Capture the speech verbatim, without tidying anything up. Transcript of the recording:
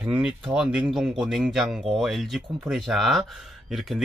백 리터 냉동고 냉장고 엘지 콤프레샤 이렇게.